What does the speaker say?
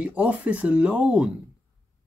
The office alone.